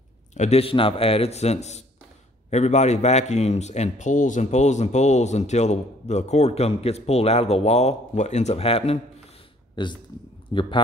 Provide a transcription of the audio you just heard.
Addition I've added, since everybody vacuums and pulls and pulls and pulls until the cord gets pulled out of the wall, what ends up happening is your power.